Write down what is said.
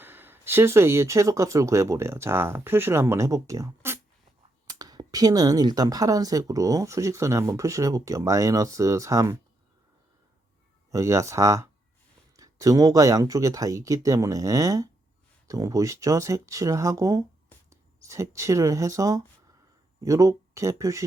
실수 A의 최소값을 구해보래요. 자, 표시를 한번 해볼게요. P는 일단 파란색으로 수직선에 한번 표시를 해볼게요. 마이너스 3, 여기가 4. 등호가 양쪽에 다 있기 때문에 등호 보이시죠? 색칠하고 색칠을 해서 이렇게 표시.